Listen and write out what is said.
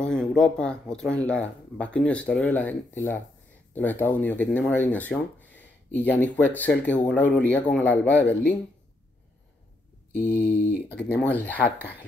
En Europa, otros en la básquet universitario de los Estados Unidos. Aquí tenemos la alineación. Y Yannick Wetzel, que jugó en la Euroliga con el Alba de Berlín. Y aquí tenemos el Jaca.